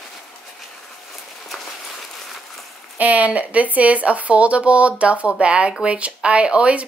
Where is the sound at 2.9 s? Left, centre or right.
Right.